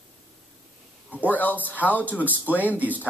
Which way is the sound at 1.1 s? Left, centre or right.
Right.